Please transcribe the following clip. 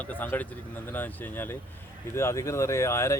സംഘടിച്ചിരിക്കുന്നത് എന്തിനാണെന്ന് വെച്ച് കഴിഞ്ഞാൽ ഇത് അധികൃതരെ ആരെ.